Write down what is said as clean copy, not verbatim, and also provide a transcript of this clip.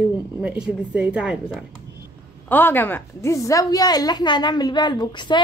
ومقلب إزاي. تعالوا تعالوا. يا جماعة دي الزاوية اللي إحنا هنعمل بيها البوكسات.